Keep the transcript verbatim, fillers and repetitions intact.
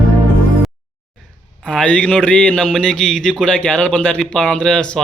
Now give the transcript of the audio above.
ಆ, ಈಗ ನೋಡ್ರಿ, ನಮ್ಮ ಮನೆಗೆ ಇದಿ ಕೂಡ ಯಾರು ಬಂದಾರ್ರಿಪ್ಪ ಅಂದ್ರೆ.